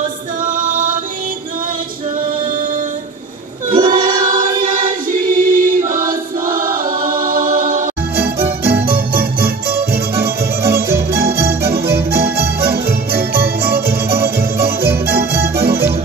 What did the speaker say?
Ostavit neće. Leo je život svoj.